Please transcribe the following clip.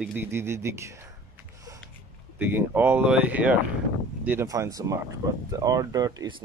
Dig, dig, dig, dig, dig. Digging all the way here. Didn't find so much, but our dirt is